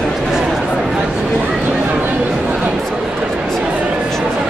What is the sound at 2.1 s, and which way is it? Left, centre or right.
Chatter, right.